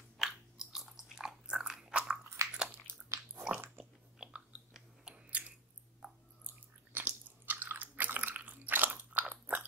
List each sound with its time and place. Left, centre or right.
0.2 s biting: centre
2.4 s biting: right
4.2 s chewing: centre
6.9 s biting: right